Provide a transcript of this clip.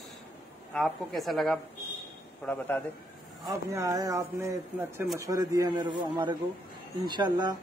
आपको कैसा लगा थोड़ा बता दे। आप यहाँ आए, आपने इतने अच्छे मशवरे दिए मेरे को, हमारे को। इंशाल्लाह।